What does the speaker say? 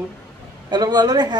കാരണം വളരെ.